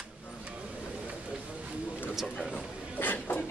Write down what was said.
That's okay.